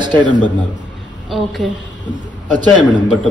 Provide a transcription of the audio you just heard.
Iron burner. Okay. अच्छा है madam, but.